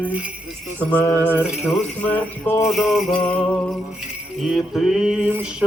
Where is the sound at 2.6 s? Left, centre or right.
Centre.